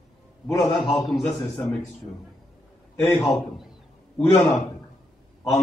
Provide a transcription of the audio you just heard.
Buradan halkımıza seslenmek istiyorum. Ey halkım, uyan artık.